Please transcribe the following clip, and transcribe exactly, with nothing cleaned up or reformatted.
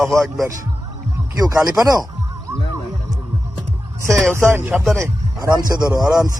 আল্লাহু আকবার। কি ও কালিপানো? সে হোসাইন, সাবধানে, আরামসে ধরো, আরামসে।